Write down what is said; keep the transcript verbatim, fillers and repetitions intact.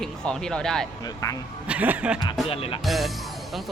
ถึงของที่เราได้ เออตังค์ ขาดเพื่อนเลยล่ะ เออ ต้อง